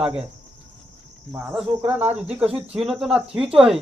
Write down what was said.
લાગે. મારા છોકરાને આજ સુધી કશું થયું નતું, ના થયું ચો.